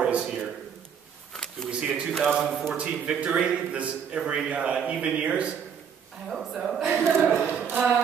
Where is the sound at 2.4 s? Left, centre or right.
Centre.